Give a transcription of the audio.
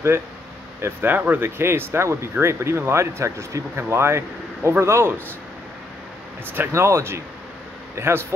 If that were the case, that would be great. But even lie detectors, people can lie over those. It's technology. It has